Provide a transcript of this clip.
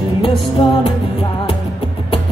She is starting to cry.